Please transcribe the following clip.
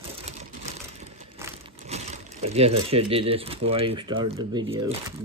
I guess I should have did this before I even started the video.